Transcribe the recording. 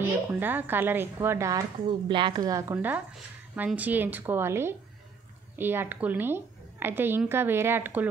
కాకుండా కలర్ ఎక్కువ dark black కాకుండా మంచిగా ఎంచుకోవాలి ఈ అటుకుల్ని. అయితే ఇంకా వేరే అటుకులు.